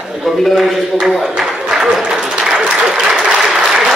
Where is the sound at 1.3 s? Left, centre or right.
Centre.